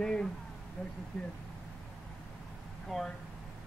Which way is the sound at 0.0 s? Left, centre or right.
Centre.